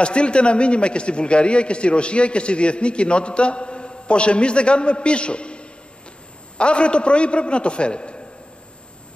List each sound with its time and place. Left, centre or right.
0.0 s a man's voice: left